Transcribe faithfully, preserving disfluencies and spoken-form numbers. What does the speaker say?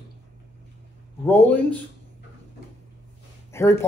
Rowling's Harry Potter.